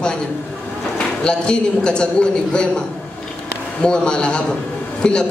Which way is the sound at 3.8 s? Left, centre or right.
Centre.